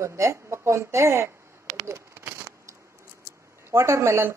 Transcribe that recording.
ಒಂದೆ ಬೊಕ್ಕ ಒಂತೆ ಒಂದು ವಾಟರ್ ಮೆಲನ್.